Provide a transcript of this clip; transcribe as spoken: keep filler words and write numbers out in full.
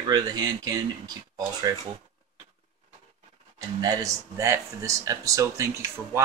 Get rid of the hand cannon and keep the pulse rifle. And that is that for this episode. Thank you for watching.